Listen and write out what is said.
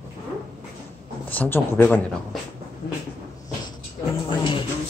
3,900원이라고.